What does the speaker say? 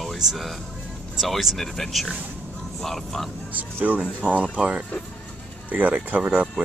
It's always an adventure. A lot of fun. This building's falling apart. They got it covered up with.